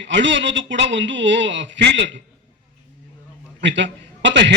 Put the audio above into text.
ಅಳು ಅನ್ನೋದು ಕೂಡ ಒಂದು ಫೀಲ್ ಅದು, ಆಯ್ತಾ? ಮತ್ತೆ.